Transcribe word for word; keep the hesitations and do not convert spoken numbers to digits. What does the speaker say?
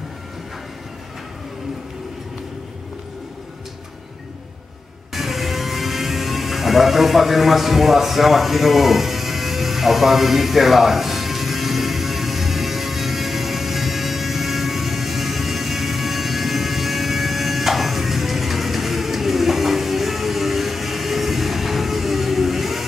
Agora estamos fazendo uma simulação aqui no Autódromo de Interlagos.